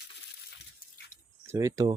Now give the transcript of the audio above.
So ito.